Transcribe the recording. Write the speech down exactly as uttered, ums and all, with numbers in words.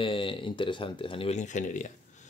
Interesantes a nivel de ingeniería.